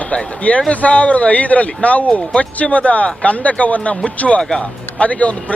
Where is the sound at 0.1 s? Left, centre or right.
Left.